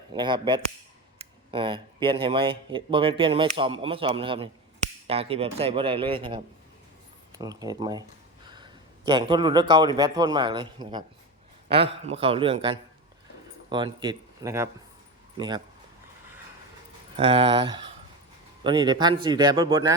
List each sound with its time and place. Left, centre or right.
0.1 s a man's voice: centre
17.2 s speech: centre